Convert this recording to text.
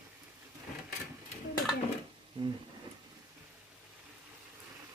Ừ.